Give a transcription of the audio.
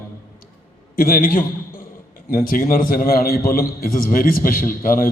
ഇത് എനിക്ക് ഞാൻ ചെയ്യുന്ന ഒരു സിനിമയാണെങ്കിൽ പോലും it is very special. കാരണം.